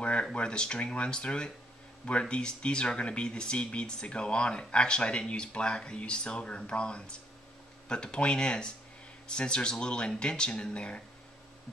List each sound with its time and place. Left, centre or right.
0.0 s speech: centre